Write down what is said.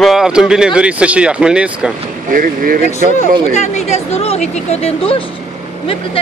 Автомобільних доріг це чия? Хмельницька? Якщо вода не йде з дороги, тільки один дощ, ми.